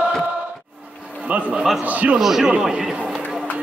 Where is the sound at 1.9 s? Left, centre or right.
Right.